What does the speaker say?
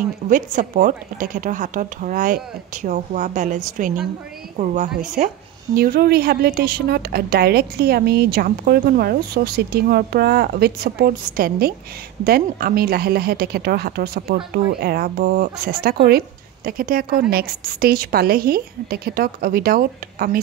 With support তেখেতৰ হাতত ধৰাই থিয় হোৱা বেলেঞ্চ ট্ৰেইনিং কৰোৱা হৈছে। নিউৰ' ৰিহেবিলিটেশ্যনত ডাইৰেক্টলি আমি জাম্প কৰিব নোৱাৰোঁ, চ' ছিটিঙৰ পৰা with support standing, then আমি লাহে লাহে তেখেতৰ হাতৰ ছাপৰ্টটো এৰাব চেষ্টা কৰিম। তেখেতে আকৌ নেক্সট ষ্টেজ পালেহি। তেখেতক উইদাউট আমি।